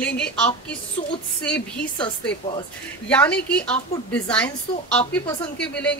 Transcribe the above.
मिलेंगे आपकी सोच से भी सस्ते पर्स, यानी कि आपको डिजाइन तो आपकी पसंद के मिलेंगे।